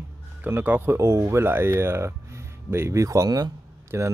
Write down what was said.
Nó có khối u với lại bị vi khuẩn á, cho nên.